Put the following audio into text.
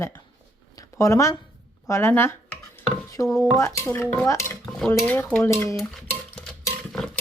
พอแล้วมั้งพอแล้วนะ ชูรัวชูรัวโคเลโคเล